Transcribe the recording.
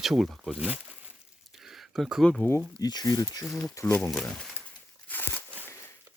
촉을 봤거든요. 그걸 보고 이 주위를 쭉 둘러본 거예요.